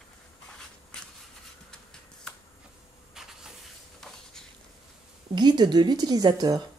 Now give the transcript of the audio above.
Guide de l'utilisateur.